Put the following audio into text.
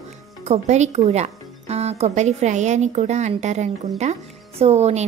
కొబ్బరి కూర, కొబ్బరి ఫ్రై అని కూడా అంటారనుకుంటా. సో నేను